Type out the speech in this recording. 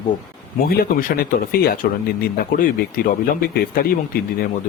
মহিলা কমিশনের তরফে এই আচরণের নিন্দা করে ওই ব্যক্তির অবিলম্বে গ্রেফতারি এবং 3 দিনের মধ্যে।